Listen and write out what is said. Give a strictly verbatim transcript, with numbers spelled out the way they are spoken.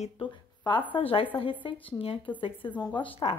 Faça já essa receitinha que eu sei que vocês vão gostar.